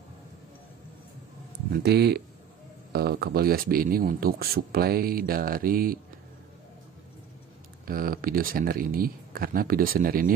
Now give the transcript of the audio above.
Nanti kabel USB ini untuk supply dari video sender ini, karena video sender ini